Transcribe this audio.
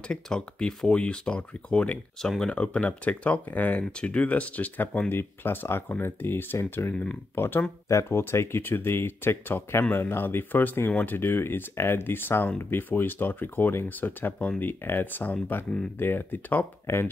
TikTok before you start recording. So I'm going to open up TikTok, and to do this, just tap on the plus icon at the center in the bottom. That will take you to the TikTok camera. Now, the first thing you want to do is add the sound before you start recording. So tap on the add sound button there at the top and